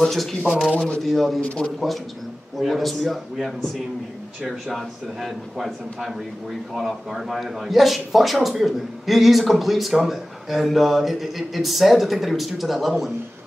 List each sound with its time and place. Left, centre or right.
0.0 s a man's voice: centre
0.5 s speech: centre
0.7 s speech: left
1.0 s a man's voice: centre
2.5 s a man's voice: centre